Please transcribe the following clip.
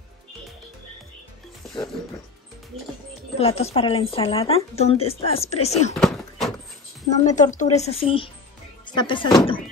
Platos para la ensalada. ¿Dónde estás, precio? No me tortures así. Está pesadito.